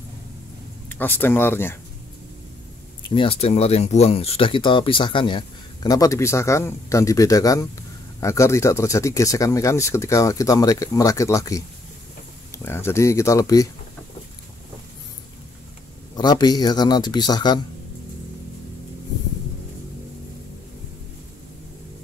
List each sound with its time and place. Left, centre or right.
0.8 s speech: centre
3.0 s speech: left
12.6 s speech: centre
16.2 s speech: centre